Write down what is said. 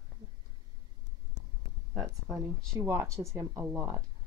That's funny. She watches him a lot.